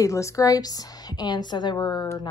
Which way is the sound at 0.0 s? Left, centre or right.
Left.